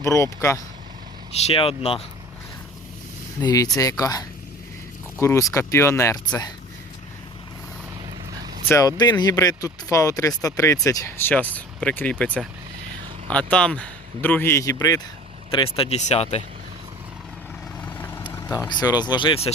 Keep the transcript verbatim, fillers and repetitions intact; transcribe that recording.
Обробка. Ще одна. Дивіться, яка кукурузка Піонер це. Це один гібрид тут ФАО триста тридцять, зараз прикріпиться. А там другий гібрид триста десять. Так, все, розложився.